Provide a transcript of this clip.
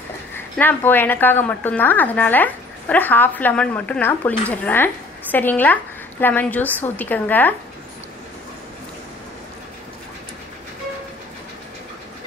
நான் இப்போது எனக்காக மட்டும்தான், அதனால் ஒரு ஹாஃப் லெமன் மட்டும் நான் புளிஞ்சிடுறேன். சரிங்களா? லெமன் ஜூஸ் ஊற்றிக்கோங்க.